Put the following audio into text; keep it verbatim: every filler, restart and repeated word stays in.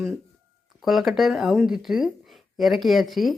கொழுக்கட்டை அவிஞ்சிட்டு இறக்கியாச்சு.